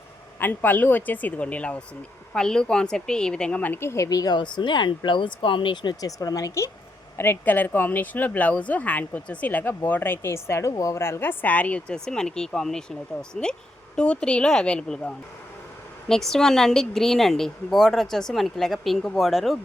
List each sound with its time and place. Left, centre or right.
0.3 s speech: left
3.6 s speech: left
4.4 s speech: left
6.0 s speech: left
7.2 s speech: left; by 19.5 s centre